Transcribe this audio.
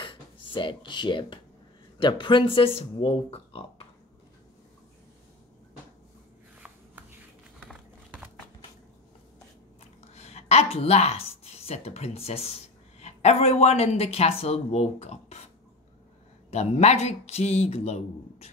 Said Chip. The princess woke up. At last, said the princess, everyone in the castle woke up. The magic key glowed.